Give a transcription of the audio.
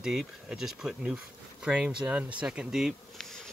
Deep. I just put new frames on the second deep.